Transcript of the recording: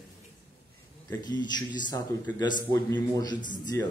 Какие чудеса только Господь не может сделать.